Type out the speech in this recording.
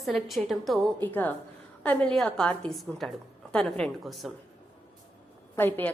Select చేయడంతో ఇక MLA ఆ కార్ తీసుకుంటాడు తన ఫ్రెండ్ కోసం. అయిపోయాక.